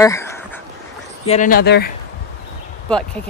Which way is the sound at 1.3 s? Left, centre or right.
Left.